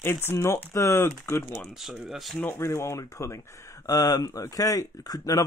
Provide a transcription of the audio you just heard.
It's not the good one, so that's not really what I want to be pulling. Okay, another.